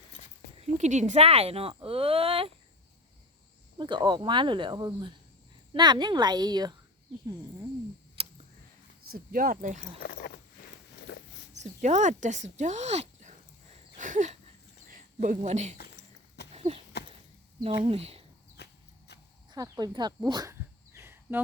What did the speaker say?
มันขี้ดินทรายเนาะ เอ้ย มันก็ออกมาแล้วแหละ เบิ่งมัน น้ำยังไหลอยู่ อื้อหือ สุดยอดเลยค่ะ สุดยอดจ้ะ สุดยอด เบิ่งมานี่ น้องนี่ คักเป็นคักบัว